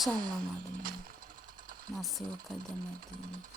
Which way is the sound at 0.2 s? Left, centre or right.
Right.